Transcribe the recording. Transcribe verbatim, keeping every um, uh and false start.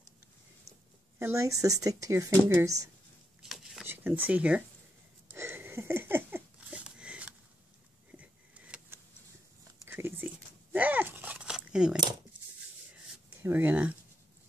It likes to stick to your fingers, as you can see here. Crazy. Ah! Anyway, okay, we're gonna